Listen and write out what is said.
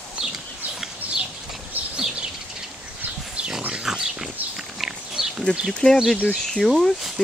Le plus clair des deux chiots, c'est